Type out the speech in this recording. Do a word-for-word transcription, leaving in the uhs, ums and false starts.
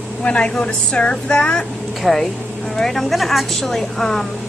When I go to serve that. Okay. All right, I'm gonna actually um,